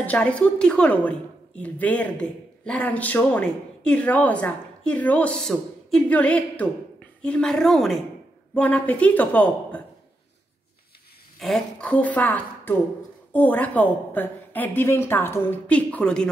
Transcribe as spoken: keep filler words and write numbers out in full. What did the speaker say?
Assaggiare tutti i colori, il verde, l'arancione, il rosa, il rosso, il violetto, il marrone. Buon appetito, Pop! Ecco fatto! Ora Pop è diventato un piccolo dinosauro.